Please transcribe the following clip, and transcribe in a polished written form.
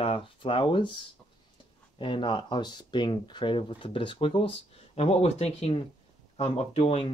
flowers, and I was being creative with a bit of squiggles. And what we're thinking of doing.